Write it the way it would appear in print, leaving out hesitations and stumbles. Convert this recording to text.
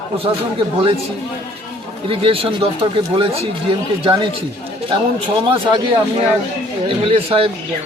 প্রশাসনকে বলেছি, ইরিগেশন দপ্তরকে বলেছি, ডিএমকে জানিয়েছি। এমন 6 মাস আগে আমি আর এমএলএ সাহেব।